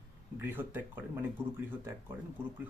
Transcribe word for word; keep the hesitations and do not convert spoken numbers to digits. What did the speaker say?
গৃহত্যাগ করেন, মানে গুরুগৃহ ত্যাগ করেন। গুরুগৃহ।